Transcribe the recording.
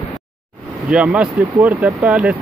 جا مست کور تپه.